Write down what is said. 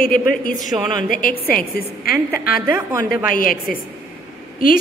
Variable is shown on the x-axis and the other on the y-axis.